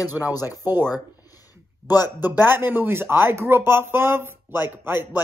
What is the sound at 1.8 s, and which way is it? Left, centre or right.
Speech, left.